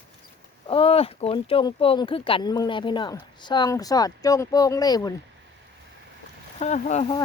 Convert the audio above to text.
โอ้ยโกนโจงโป่งคือกันมึงแน่พี่น้องซองสอดโจงโป่งเลยหุ่น